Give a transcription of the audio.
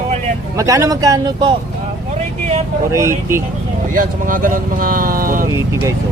Magkano po? 480 yan. 480. Oh, yan, sa mga ganun mga 480 guys. Oh.